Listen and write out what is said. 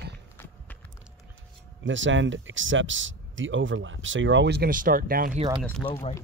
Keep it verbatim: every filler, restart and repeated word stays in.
This end accepts the overlap. So you're always gonna start down here on this low right.